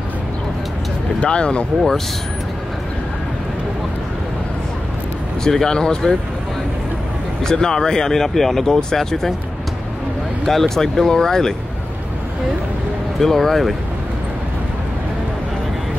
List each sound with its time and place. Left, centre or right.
1.2 s speech: left
5.4 s speech: centre
7.4 s speech: centre
10.4 s speech: centre
13.2 s speech: centre